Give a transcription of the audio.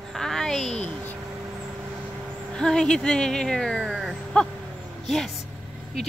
Hi. Hi there. Oh, yes. You